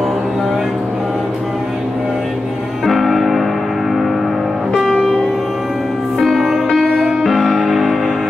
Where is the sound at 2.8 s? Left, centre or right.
Centre.